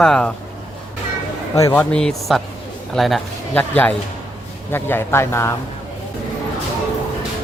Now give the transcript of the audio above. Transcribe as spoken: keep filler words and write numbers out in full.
ปล่า เฮ้ยบอสมีสัตว์อะไรนะยักษ์ใหญ่ ยักษ์ใหญ่ใต้น้ำ